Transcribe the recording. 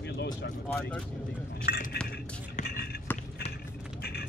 Me and Lois trying to go to Vegas.